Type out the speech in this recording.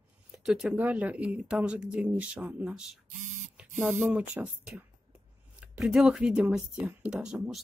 Тетя Галя и там же, где Миша наш. На одном участке. В пределах видимости даже, можно.